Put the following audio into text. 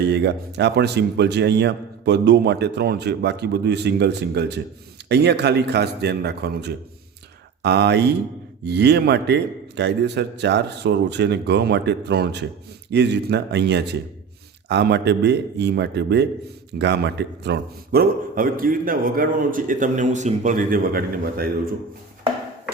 આ પણ સિમ્પલ છે. અહીંયા પદો માટે ત્રણ છે, બાકી બધું સિંગલ સિંગલ છે. અહીંયા ખાલી ખાસ ધ્યાન રાખવાનું છે, આઈ યે માટે કાયદેસર ચાર સ્વરો છે અને ગ માટે ત્રણ છે. એ જ રીતના અહીંયા છે, આ માટે બે, ઈ માટે બે, ગા માટે ત્રણ, બરાબર? હવે કેવી રીતના વગાડવાનું છે એ તમને હું સિમ્પલ રીતે વગાડીને બતાવી દઉં છું.